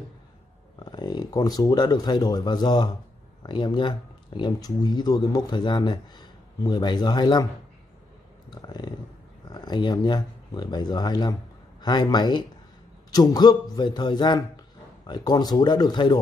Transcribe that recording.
Đấy, con số đã được thay đổi và giờ anh em nhé, anh em chú ý tôi cái mốc thời gian này, 17 giờ 25. Đấy, anh em nhé, 17 giờ 25, hai máy trùng khớp về thời gian. Đấy, con số đã được thay đổi.